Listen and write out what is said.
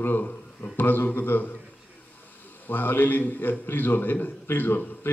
हाम्रो प्रज्वलको त उहाँ अलिअलि प्रिजोल होइन, प्रिजोल।